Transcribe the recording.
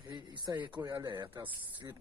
І все, якої алея, та слід.